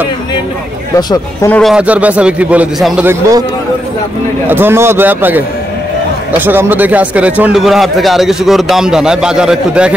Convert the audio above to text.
দর্শক 15,000 বেচা বিক্রি বলে দিচ্ছে, আমরা দেখবো। ধন্যবাদ ভাই আপনাকে। দর্শক আমরা দেখি আজকের এই চণ্ডীপুর হাট থেকে আরো কিছু গরুর দাম জানায়, বাজার একটু দেখে।